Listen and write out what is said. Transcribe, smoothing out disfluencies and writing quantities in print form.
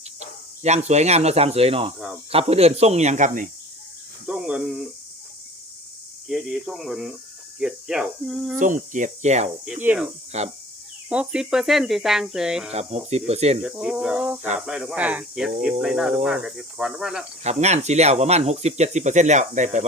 อย่างสวยงามเนาะสร้างสวยเนาะ ครับ ครับเพิ่นเอิ้นทรงหยังครับนี่ ส่งเงินเจดีย์ส่งเงินเกียรติแก้ว ทรงเกียรติแก้ว เกียรติแก้ว ครับ 60%ที่สร้างเสย ครับ60% 70แล้วครับไล่ลงมา ค่ะ 70ไล่หน้าลงมาก็สิขอนลงมาแล้ว ครับงานสิแล้วประมาณ60-70%แล้วได้ไป